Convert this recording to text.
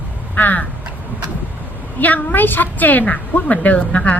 ยังไม่ชัดเจนอะพูดเหมือนเดิมนะคะ